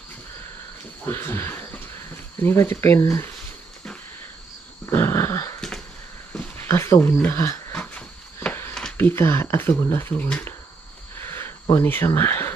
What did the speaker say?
อันนี้ก็จะเป็น อสูรนะคะ ปีศาจอสูรอสูร โอนิสมะ。